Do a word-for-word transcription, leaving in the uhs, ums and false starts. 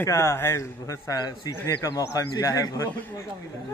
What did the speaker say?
का है, बहुत सीखने का मौका मिला है बहुत।